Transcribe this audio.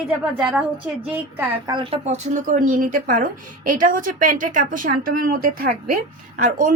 যাবা যারা হচ্ছে যেই কালারটা পছন্দ করে নিয়ে নিতে পারো। এটা হচ্ছে প্যান্টের কাপড় শান্টমের মধ্যে থাকবে। আর।